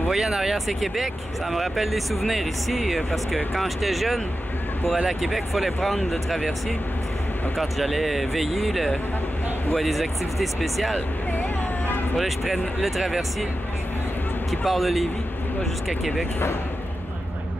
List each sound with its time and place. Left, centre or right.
0.1 s speech: centre
0.7 s speech: centre
7.5 s speech: centre
12.2 s speech: centre
14.5 s speech: centre